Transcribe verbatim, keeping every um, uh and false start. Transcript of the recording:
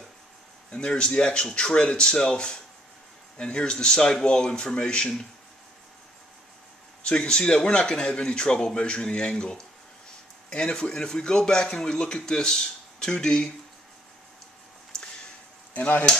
And there's the actual tread itself, and here's the sidewall information. So you can see that we're not gonna have any trouble measuring the angle. And if we, and if we go back and we look at this two D, and I had